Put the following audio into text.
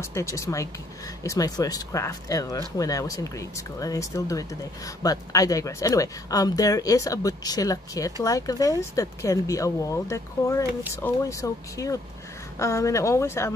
Stitch is my first craft ever when I was in grade school, and I still do it today, but I digress. Anyway, there is a Boutila kit like this that can be a wall decor, and it's always so cute. And I always am